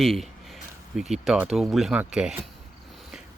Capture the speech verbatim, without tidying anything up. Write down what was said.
Wi kita tu boleh makan.